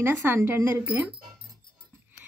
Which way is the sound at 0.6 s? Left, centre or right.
Right.